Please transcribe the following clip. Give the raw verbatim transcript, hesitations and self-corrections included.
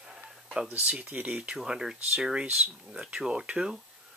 Of the C T D two hundred series, the two oh two.